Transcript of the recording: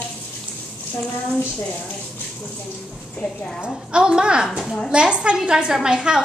The lounge there you can pick out. Oh, Mom. What? Last time you guys were at my house,